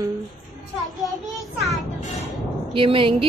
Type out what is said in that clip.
अच्छा, ये भी 60 रुपए। ये महंगी।